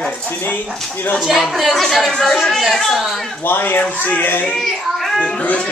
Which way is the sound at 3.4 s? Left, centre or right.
Left.